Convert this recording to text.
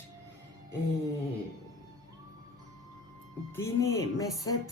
Dini mezhep.